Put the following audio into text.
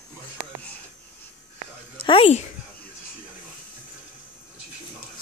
Hi.